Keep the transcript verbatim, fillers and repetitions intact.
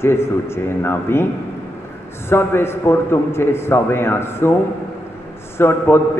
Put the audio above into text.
जेजूचे नांवी. सर्वेस्पोर तुमचे सवे आसूं. सर्वोद.